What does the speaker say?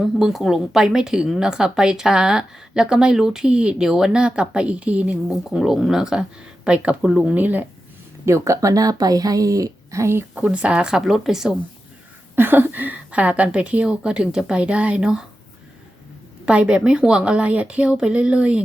บึงโขงหลงไปไม่ถึงนะคะ ไปช้า แล้วก็ไม่รู้ที่เดี๋ยววันหน้ากลับไปอีกทีหนึ่งบึงโขงหลงนะคะ ไปกับคุณลุงนี่แหละ เดี๋ยวกลับมาหน้าไปให้คุณสาขับรถไปส่ง พากันไปเที่ยวก็ถึงจะไปได้เนาะ ไปแบบไม่ห่วงอะไรอะเที่ยวไปเรื่อยๆอย่าง